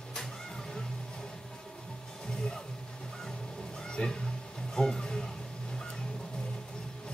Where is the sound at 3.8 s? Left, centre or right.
Left.